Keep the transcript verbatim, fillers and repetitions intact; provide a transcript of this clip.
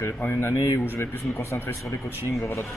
Je vais prendre une année où je vais plus me concentrer sur les coachings, voilà.